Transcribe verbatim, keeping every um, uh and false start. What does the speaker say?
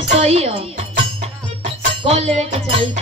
सही है, कॉल लेवे के चाहिए।